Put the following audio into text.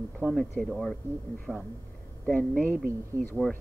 plummeted or eaten from, then maybe he's worth